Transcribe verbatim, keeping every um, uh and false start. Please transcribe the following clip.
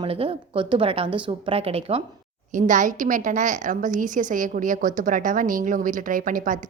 நம்மளுக்கு கொத்து பரோட்டா வந்து சூப்பராக கிடைக்கும். இந்த அல்டிமேட்டான ரொம்ப ஈஸியாக செய்யக்கூடிய கொத்து பரோட்டாவை நீங்களும் உங்கள் வீட்டில் ட்ரை பண்ணி பார்த்துட்டு.